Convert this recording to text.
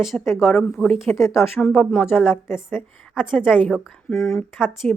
সাথে গরম ভুড়ি খেতে তো অসম্ভব মজা লাগতেছে। আচ্ছা যাই হোক, খাচ্ছি।